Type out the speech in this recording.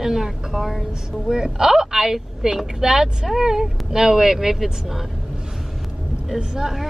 In our cars. Where? Oh, I think that's her. No, wait, maybe it's not. Is that her?